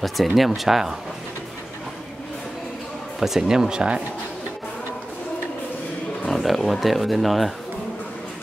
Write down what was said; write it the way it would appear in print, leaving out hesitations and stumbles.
Persennya một sai à? Persennya một sai. Đợi ô tê nó nè.